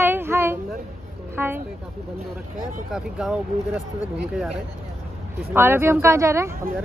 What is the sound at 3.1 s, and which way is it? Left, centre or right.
Speech, centre.